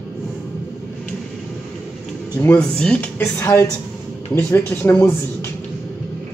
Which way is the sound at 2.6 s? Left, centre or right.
Centre.